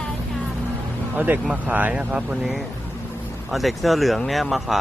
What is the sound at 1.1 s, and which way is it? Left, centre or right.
Speech, right.